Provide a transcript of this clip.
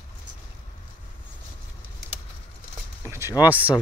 Znači, 8.